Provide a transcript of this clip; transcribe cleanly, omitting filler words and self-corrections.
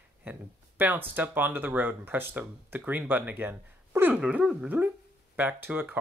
And bounced up onto the road and pressed the green button again. Back to a car.